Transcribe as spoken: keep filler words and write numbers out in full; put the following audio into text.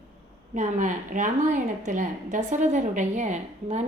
நாம் ராமாயணத்தில் தசரதருடைய மன.